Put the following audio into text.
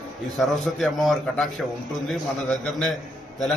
ఈ సరస్వతి అమ్మవారి కటాక్ష ఉంటుంది. మన దగ్గరనే.